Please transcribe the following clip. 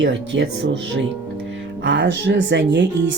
и отец лжи. Аз же зане.